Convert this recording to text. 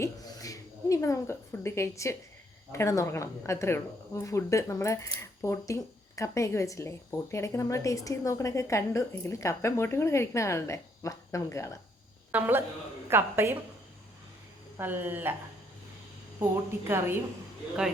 ഇനിയിപ്പോൾ നമുക്ക് ഫുഡ് കഴിച്ച് കിടന്നുറങ്ങണം, അത്രയേ ഉള്ളൂ. അപ്പോൾ ഫുഡ് നമ്മളെ പോട്ടിയും കപ്പയൊക്കെ വെച്ചില്ലേ, പോട്ടി ഇടയ്ക്ക് നമ്മൾ ടേസ്റ്റ് ചെയ്ത് നോക്കണൊക്കെ കണ്ടു. എങ്കിലും കപ്പയും പോട്ടിയും കൂടെ കഴിക്കണ ആളുടെ വാ നമുക്ക് കാണാം. നമ്മൾ കപ്പയും നല്ല പോട്ടിക്കറിയും.